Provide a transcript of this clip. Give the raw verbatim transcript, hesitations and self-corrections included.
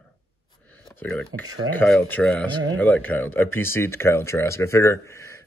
So I got a Trask. Kyle Trask. Right. I like Kyle. I P C'd Kyle Trask. I figure.